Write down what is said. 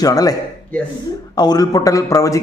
ആണല്ലേ? യെസ്. ആ ഉരുൾപൊട്ടൽ.